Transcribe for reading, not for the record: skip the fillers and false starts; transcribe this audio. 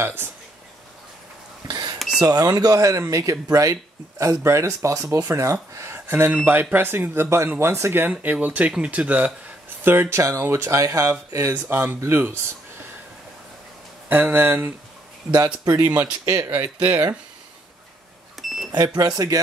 Jazz. So I want to go ahead and make it bright, as bright as possible for now. And then by pressing the button once again, it will take me to the third channel, which I have is on blues. And then that's pretty much it right there. I press again.